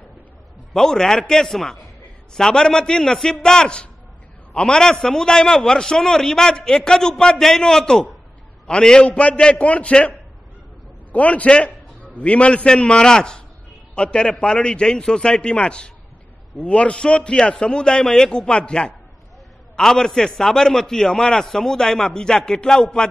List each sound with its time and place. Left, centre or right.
0.7 s a man's voice: centre
19.8 s a man's voice: centre